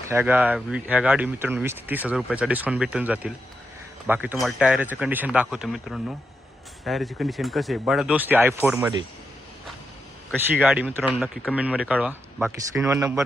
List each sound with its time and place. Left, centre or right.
0.1 s speech: centre
10.3 s speech: centre